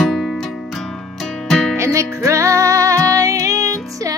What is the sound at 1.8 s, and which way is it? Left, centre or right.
Music, right.